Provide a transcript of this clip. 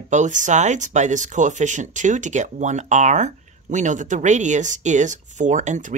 Both sides by this coefficient 2 to get 1r. We know that the radius is 4 3